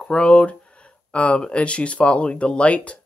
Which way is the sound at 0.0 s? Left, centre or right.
Left.